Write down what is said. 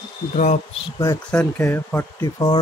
Drops vaccine के 44।